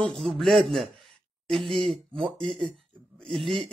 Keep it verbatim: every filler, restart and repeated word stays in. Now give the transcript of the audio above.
ننقذوا بلادنا اللي م... اللي.